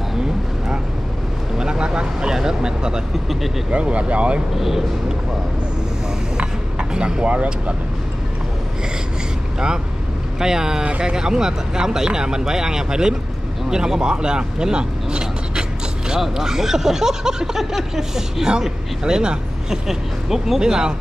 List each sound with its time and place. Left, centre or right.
0.1 s vehicle: centre
3.7 s speech: right
4.6 s speech: centre
6.3 s vehicle: right
10.4 s speech: centre